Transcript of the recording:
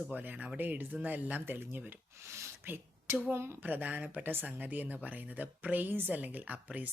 പോലെയാണ്. അവിടെ എഴുതുന്നതെല്ലാം തെളിഞ്ഞു വരും. അപ്പം ഏറ്റവും പ്രധാനപ്പെട്ട സംഗതി എന്ന് പറയുന്നത് പ്രൈസ് അല്ലെങ്കിൽ.